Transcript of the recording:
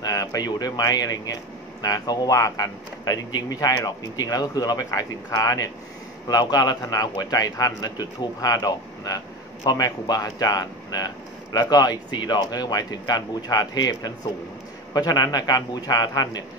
ไปอยู่ด้วยไหมอะไรเงี้ยนะเขาก็ว่ากันแต่จริงๆไม่ใช่หรอกจริงๆแล้วก็คือเราไปขายสินค้าเนี่ย เราก็อาราธนาหัวใจท่านนะจุดธูป5ดอกนะพ่อแม่ครูบาอาจารย์นะแล้วก็อีก4ดอกก็หมายถึงการบูชาเทพชั้นสูงเพราะฉะนั้นนะการบูชาท่านเนี่ย